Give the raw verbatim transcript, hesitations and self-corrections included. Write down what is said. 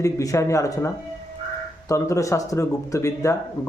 বিষয় নিয়ে আলোচনা, তন্ত্রশাস্ত্র, গুপ্তবিদ্যা।